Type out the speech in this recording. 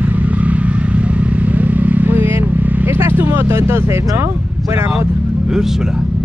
Muy bien. Esta es tu moto entonces, ¿no? Sí. Buena moto. Úrsula.